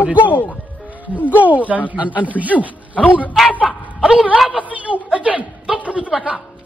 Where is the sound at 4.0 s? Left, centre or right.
Right.